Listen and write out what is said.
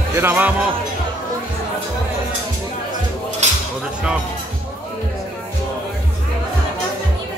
Jedan vamo. Odlično.